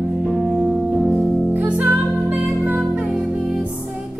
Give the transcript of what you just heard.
'Cause I made my baby say.